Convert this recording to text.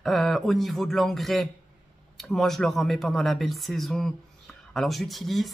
Au niveau de l'engrais, moi je leur en mets pendant la belle saison. Alors j'utilise.